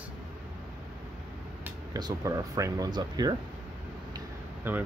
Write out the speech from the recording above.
Guess we'll put our framed ones up here. And we've